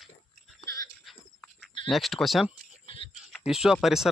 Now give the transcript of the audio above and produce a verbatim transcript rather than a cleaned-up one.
Next question, ವಿಶ್ವ ಪರಿಸರ.